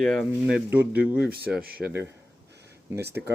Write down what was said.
Я не додивився, ще не стикався.